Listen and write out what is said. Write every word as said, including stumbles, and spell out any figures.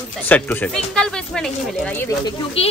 Set to set, single piece में नहीं मिलेगा। ये देखिए, क्योंकि।